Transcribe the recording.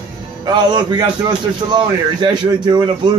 Oh, look, we got Sylvester Stallone here. He's actually doing a blue